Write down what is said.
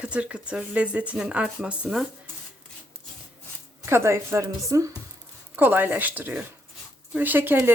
Kıtır kıtır lezzetinin artmasını kadayıflarımızın kolaylaştırıyor. Ve şekerleri.